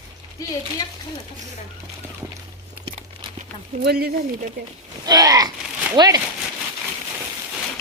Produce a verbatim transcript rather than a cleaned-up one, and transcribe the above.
ती ती एक खाल्लं. वल्ली झाली तर ते. वड.